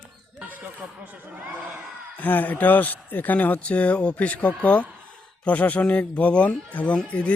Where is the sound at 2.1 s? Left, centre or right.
Left.